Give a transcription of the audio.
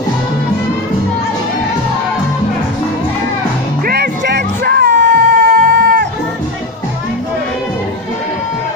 Christian sucks!